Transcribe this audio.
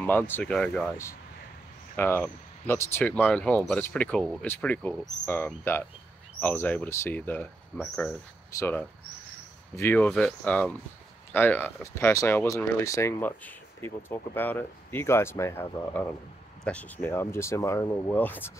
Months ago, guys. Not to toot my own horn, but it's pretty cool. It's pretty cool that I was able to see the macro sort of view of it. I personally, I wasn't really seeing much people talk about it. You guys may have, I don't know. That's just me. I'm just in my own little world.